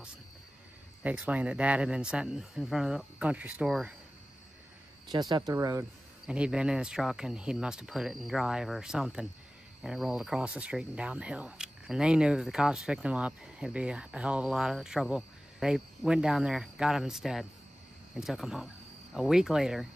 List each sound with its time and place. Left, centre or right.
1.0 s speech: centre
5.1 s speech: centre